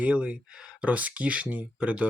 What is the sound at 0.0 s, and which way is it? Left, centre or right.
Speech, right.